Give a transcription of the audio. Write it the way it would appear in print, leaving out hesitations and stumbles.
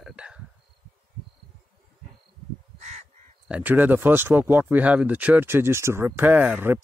And today the first work what we have in the church age is to repair.